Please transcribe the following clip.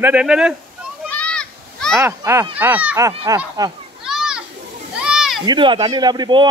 என்னது என்னது? ஆ ஆ ஆ ஆ ஆ ஆ இங்கிட்டு வா, தண்ணியில் அப்படி போவா.